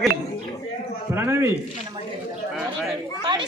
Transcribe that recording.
Pranavi.